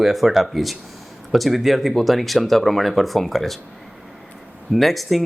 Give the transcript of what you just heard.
Effort આપીએ છીએ. પછી વિદ્યાર્થી પોતાની ક્ષમતા પ્રમાણે પરફોર્મ કરે છે. Next thing.